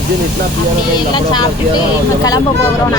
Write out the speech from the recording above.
அப்படி எல்லாம் சாப்பிட்டுட்டு இப்போ கிளம்ப போகிறோம்.